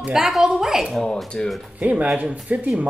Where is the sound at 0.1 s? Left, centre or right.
Centre.